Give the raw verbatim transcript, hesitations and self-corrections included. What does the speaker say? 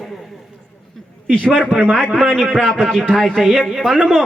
ઈશ્વર પરમાત્માની પ્રાપ્તિ થાય છે એક પલમાં.